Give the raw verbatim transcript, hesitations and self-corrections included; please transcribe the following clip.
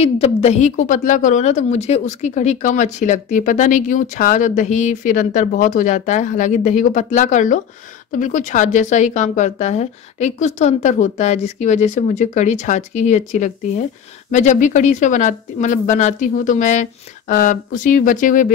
जब दही को पतला करो ना तो मुझे उसकी कढ़ी कम अच्छी लगती है, पता नहीं क्यों। छाछ और दही फिर अंतर बहुत हो जाता है। हालांकि दही को पतला कर लो तो बिल्कुल छाछ जैसा ही काम करता है, लेकिन कुछ तो अंतर होता है जिसकी वजह से मुझे कढ़ी छाछ की ही अच्छी लगती है। मैं जब भी कढ़ी इसमें बनाती मतलब बनाती हूँ तो मैं आ, उसी बचे हुए।